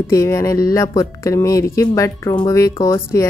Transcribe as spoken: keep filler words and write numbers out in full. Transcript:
தேவையான எல்லா பொருட்களுமே இருக்குது. பட் ரொம்பவே காஸ்ட்லியாக.